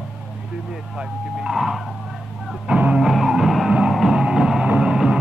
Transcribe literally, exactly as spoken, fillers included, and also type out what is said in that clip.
Do me a type, you can meet me.